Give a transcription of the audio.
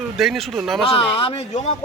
দেয়নি, শুধু নাম আছে। না, আমি জমা।